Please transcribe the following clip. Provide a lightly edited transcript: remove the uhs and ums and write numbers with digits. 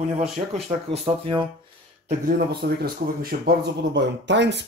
Ponieważ jakoś tak ostatnio te gry na podstawie kreskówek mi się bardzo podobają. Times.